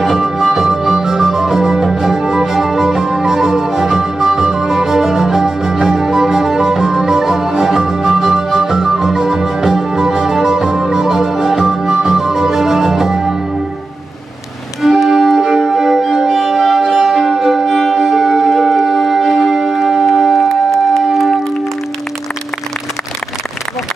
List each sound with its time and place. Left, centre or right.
0.0 s music: centre
14.8 s music: centre
20.4 s music: centre